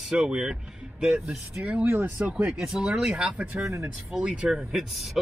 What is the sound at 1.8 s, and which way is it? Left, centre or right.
Speech, right.